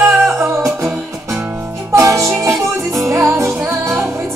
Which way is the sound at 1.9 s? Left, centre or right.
Right.